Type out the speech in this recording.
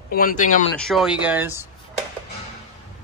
One thing I'm going to show you guys.